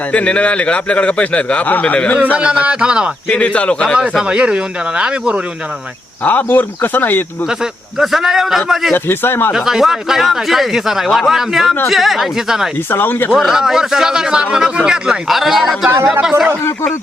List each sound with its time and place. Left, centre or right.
0.1 s a man's voice: left
2.2 s speech: right
3.2 s a man's voice: left
4.2 s a man's voice: centre
6.2 s speech: left
7.6 s a man's voice: centre
9.0 s speech: left
9.5 s speech: centre
12.9 s speech: left
13.3 s a man's voice: centre
15.3 s speech: centre